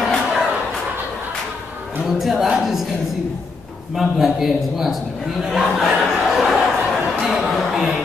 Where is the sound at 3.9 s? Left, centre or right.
Centre.